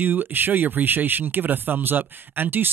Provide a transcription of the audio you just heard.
Do show your appreciation, give it a thumbs up, and do